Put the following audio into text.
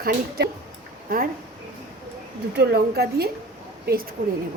খানিকটা আর দুটো লঙ্কা দিয়ে পেস্ট করে নেব।